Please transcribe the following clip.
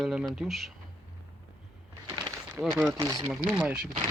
Element już. To akurat jest z Magnuma, jeszcze.